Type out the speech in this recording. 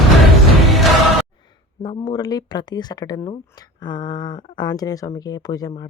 ನಮ್ಮೂರಲ್ಲಿ ಪ್ರತಿ ಸ್ಯಾಟರ್ಡೇನು ಆಂಜನೇಯ ಸ್ವಾಮಿಗೆ ಪೂಜೆ ಮಾಡ್ತಾರೆ.